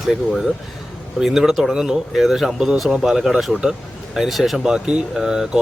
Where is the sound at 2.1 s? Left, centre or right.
Centre.